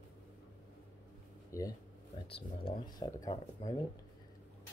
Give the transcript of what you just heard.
Yeah, that's my life at the current moment.